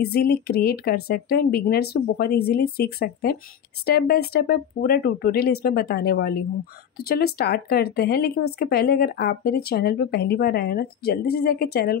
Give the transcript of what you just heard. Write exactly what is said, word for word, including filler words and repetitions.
Easily create कर सकते हो एंड बिगनर्स भी बहुत इजीली सीख सकते हैं। Step by step मैं पूरा ट्यूटोरियल इसमें बताने वाली हूँ, तो चलो स्टार्ट करते हैं। लेकिन उसके पहले अगर आप मेरे चैनल पर पहली बार आए हो ना, तो जल्दी से जाके चैनल।